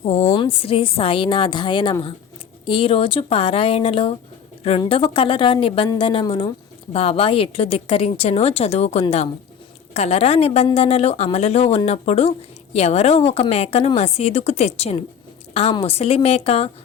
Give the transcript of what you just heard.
ఓం శ్రీ సాయినాథాయ నమః. ఈరోజు పారాయణలో రెండవ కలరా నిబంధనమును బాబా ఎట్లు ధిక్కరించెనో చదువుకుందాము. కలరా నిబంధనలు అమలులో ఉన్నప్పుడు ఎవరో ఒక మేకను మసీదుకు తెచ్చెను. ఆ ముసలి మేక